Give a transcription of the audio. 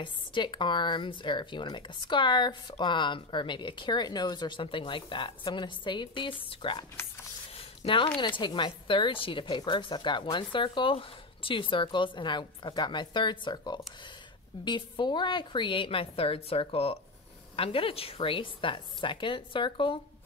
Stick arms, or if you want to make a scarf, or maybe a carrot nose or something like that. So I'm going to save these scraps. Now I'm going to take my third sheet of paper. So I've got one circle, two circles, and I've got my third circle. Before I create my third circle, I'm going to trace that second circle.